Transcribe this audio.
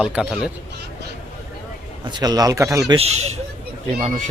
লাল কাঁঠালের। আজকাল লাল কাঁঠাল বেশ একটি মানুষের।